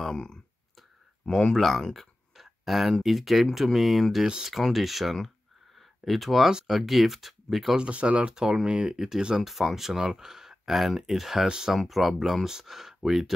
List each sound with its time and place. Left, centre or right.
0.0 s speech: centre
5.8 s a sound: centre
6.7 s speech: centre
7.8 s speech: right
8.3 s speech: centre
11.4 s speech: centre
11.7 s speech: centre